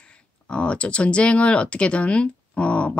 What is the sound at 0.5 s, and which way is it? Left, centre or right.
Speech, left.